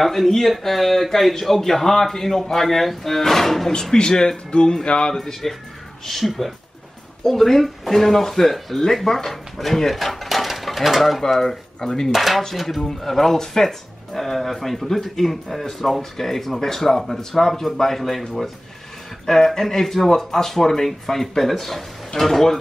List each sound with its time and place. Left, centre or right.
0.0 s speech: centre
3.9 s speech: centre
5.1 s speech: centre
12.1 s speech: centre